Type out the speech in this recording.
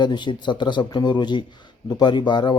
दिवशी 17 सप्टेंबर रोजी दुपारी 12.